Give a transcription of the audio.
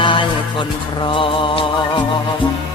คนครอง